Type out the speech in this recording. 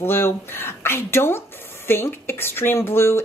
Blue. I don't think Extreme Blue